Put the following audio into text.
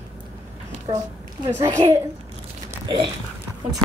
Bro, give me a second. Once